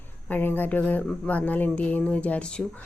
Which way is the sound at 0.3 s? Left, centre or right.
Left.